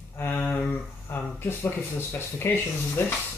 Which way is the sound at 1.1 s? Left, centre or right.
Left.